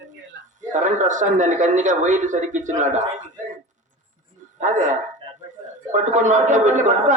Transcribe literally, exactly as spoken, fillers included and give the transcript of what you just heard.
Current వస్తుంది దానికి, అందుకే వైర్లు సరిగ్గా ఇచ్చినాడా? అదే పట్టుకొని నోట్లో పెట్టుకో.